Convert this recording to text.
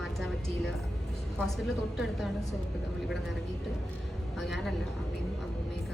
മാറ്റാൻ പറ്റിയില്ല. ഹോസ്പിറ്റൽ തൊട്ടടുത്താണ്. സോ ഇപ്പോൾ നമ്മൾ ഇവിടെ നിന്ന് ഇറങ്ങിയിട്ട്, ഞാനല്ല, അമ്മയും അമ്മൂമ്മയൊക്കെ.